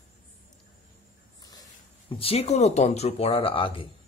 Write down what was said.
যে কোনো তন্ত্র পড়ার আগে।